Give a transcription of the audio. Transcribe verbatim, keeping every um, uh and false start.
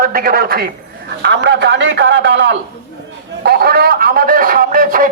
দিকে বলছি, আমরা জানি কারা দালাল। কখনো আমাদের সামনে সেই।